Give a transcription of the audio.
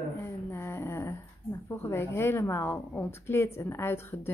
En nou, vorige week helemaal ontklit en uitgedund.